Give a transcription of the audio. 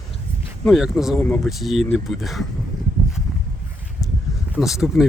Ну, як назло, мабуть, її не буде. Наступний.